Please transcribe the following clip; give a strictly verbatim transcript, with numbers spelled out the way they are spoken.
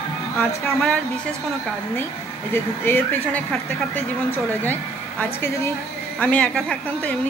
আজকে আমার আর বিশেষ কোনো কাজ নেই, এই যে এর পেছনে খাটতে খাটতে জীবন চলে যায়। আজকে যদি আমি একা থাকতাম তো এমনি।